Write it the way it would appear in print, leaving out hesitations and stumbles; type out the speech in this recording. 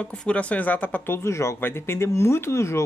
Configuração exata para todos os jogos, vai depender muito do jogo.